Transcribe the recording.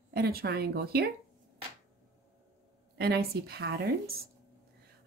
And a triangle here. And I see patterns.